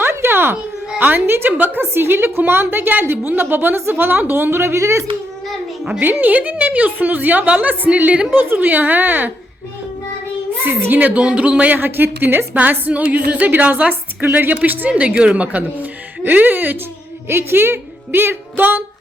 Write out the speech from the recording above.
Alya. Anneciğim bakın sihirli kumanda geldi. Bununla babanızı falan dondurabiliriz. Aa, beni niye dinlemiyorsunuz ya? Vallahi sinirlerim bozuluyor ha. Siz yine dondurulmayı hak ettiniz. Ben sizin o yüzünüze biraz daha stickerları yapıştırayım da görün bakalım. 3, 2, 1, don.